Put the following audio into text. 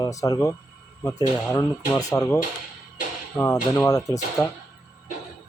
ಸರ್ಗೂ ಮತ್ತು ಅರುಣ್ ಕುಮಾರ್ ಸರ್ಗೂ ಧನ್ಯವಾದ ತಿಳಿಸುತ್ತಾ.